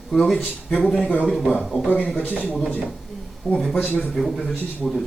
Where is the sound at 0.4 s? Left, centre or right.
Left.